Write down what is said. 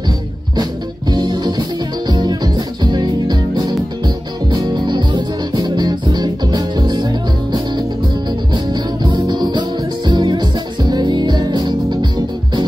Give me your attention, baby. I wanna tell you a little something about yourself. I wanna move on to your sexy lady.